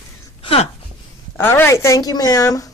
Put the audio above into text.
Huh. All right, thank you, ma'am.